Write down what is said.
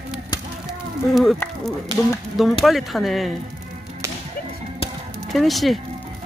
너무 너무 빨리 타네. 테니씨.